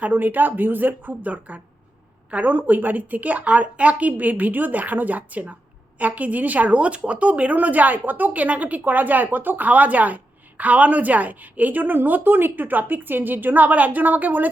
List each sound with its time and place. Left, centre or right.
0.0 s a woman's voice: right